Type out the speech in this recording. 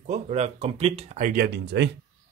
एउटा complete idea दिन्छ है।